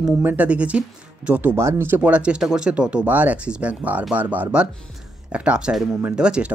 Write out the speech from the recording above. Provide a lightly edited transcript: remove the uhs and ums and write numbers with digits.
মুভমেন্টটা দেখেছি, যতবার নিচে পড়ার চেষ্টা করছে ততবার অ্যাক্সিস ব্যাংক বারবার বারবার একটা আপসাইডে মুভমেন্ট দেওয়ার চেষ্টা।